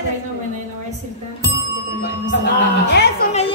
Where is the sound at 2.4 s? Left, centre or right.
Left.